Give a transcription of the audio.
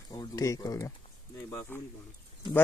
ठीक हो गया। नहीं, बस वो नहीं पाना।